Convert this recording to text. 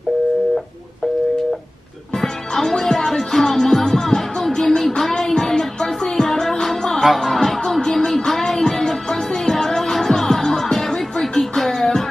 I'm without a drama. Make 'em give me brain in the front seat of the Hummer. Make 'em give me brain in the front seat of the Hummer. I'm a very freaky girl.